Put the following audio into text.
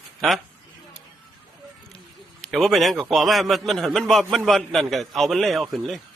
ฮะ เดี๋ยวว่าเป็นหยังก็ก่อมา มันบ่นั่นก็เอามันเลย เอาขึ้นเลย